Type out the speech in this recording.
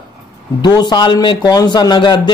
2 साल में कौन सा नगद?